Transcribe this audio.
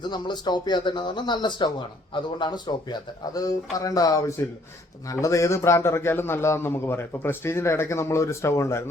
ഇത് നമ്മൾ സ്റ്റോപ്പ് ചെയ്യാത്തതെന്ന് പറഞ്ഞാൽ നല്ല സ്റ്റൗ ആണ്, അതുകൊണ്ടാണ് സ്റ്റോപ്പ് ചെയ്യാത്തത്. അത് പറയേണ്ട ആവശ്യമില്ല. നല്ലത് ഏത് ബ്രാൻഡ് ഇറക്കിയാലും നല്ലതാണെന്ന് നമുക്ക് പറയാം. ഇപ്പോൾ പ്രസ്റ്റീജിന്റെ ഇടയ്ക്ക് നമ്മളൊരു സ്റ്റൗ ഉണ്ടായിരുന്നു.